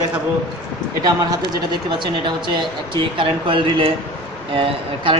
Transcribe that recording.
দেখাবো। এটা আমার হাতে যেটা দেখতে পাচ্ছেন এটা হচ্ছে একটি current coil relay. Current.